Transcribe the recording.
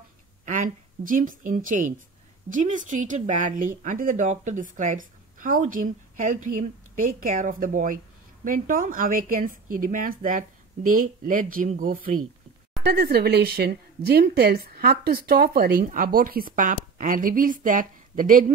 and Jim's in chains. Jim is treated badly until the doctor describes how Jim helped him take care of the boy. When Tom awakens, he demands that they let Jim go free. After this revelation, Jim tells Huck to stop worrying about his pap and reveals that the dead